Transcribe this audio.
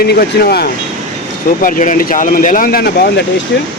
నీకు వచ్చినావా? సూపర్. చూడండి చాలా మంది. ఎలా ఉందన్న, బాగుందా టేస్ట్?